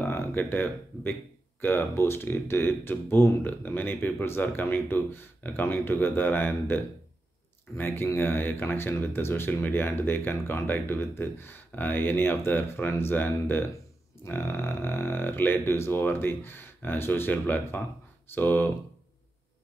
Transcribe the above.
Get a big boost. It boomed. Many peoples are coming together and making a connection with the social media, and they can contact with any of their friends and relatives over the social platform. So.